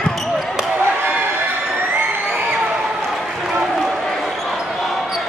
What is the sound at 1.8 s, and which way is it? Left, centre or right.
Crowd, right.